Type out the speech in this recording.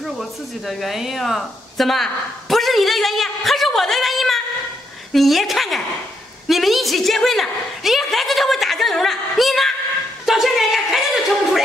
是我自己的原因啊。怎么不是你的原因，还是我的原因吗？你看看，你们一起结婚的，人家孩子都会打酱油了，你呢？到现在连孩子都生不出来。